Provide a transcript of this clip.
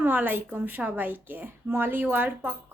আলাইকুম সবাইকে। মলি ওয়ার্ল্ড পক্ষ।